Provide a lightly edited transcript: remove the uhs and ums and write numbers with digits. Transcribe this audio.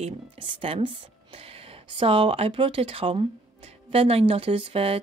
stems. So I brought it home. Then I noticed that